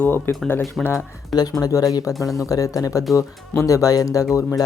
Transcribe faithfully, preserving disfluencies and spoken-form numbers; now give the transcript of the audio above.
ಒಪ್ಪಿಕೊಂಡ ಲಕ್ಷ್ಮಣ. ಲಕ್ಷ್ಮಣ ಜೋರಾಗಿ ಪದ್ಮಳನ್ನು ಕರೆಯುತ್ತಾನೆ. ಪದ್ದು ಮುಂದೆ ಬಾ ಎಂದಾಗ ಊರ್ಮಿಳಾ.